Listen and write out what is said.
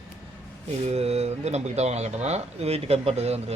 இது வந்து நம்மக்கிட்ட வாங்கின கட்டை தான். இது வெயிட் கம்மி பண்ணுறது வந்துருக்கு.